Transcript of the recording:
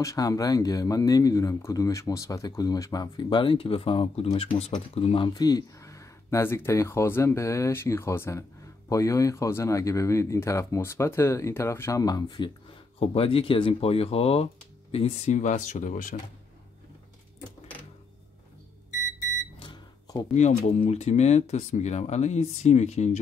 همرنگه، من نمی‌دونم کدومش مثبت کدومش منفی. برای اینکه بفهمم کدومش مثبت کدوم منفی، نزدیکترین خازن بهش این خازنه. پایه این خازن اگه ببینید این طرف مثبته، این طرفش هم منفیه. خب باید یکی از این پایه ها به این سیم وصل شده باشه. خب میام با مولتیمتر تست می‌گیرم. الان این سیمی که اینجا.